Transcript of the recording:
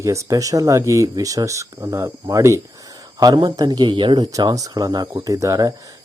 Special ಆಗಿ wishes ಮಾಡಿ ಹನುಮಂತನಿಗೆ ಎರಡು ಚಾನ್ಸ್ಗಳನ್ನು ಕೊಟ್ಟಿದ್ದಾರೆ.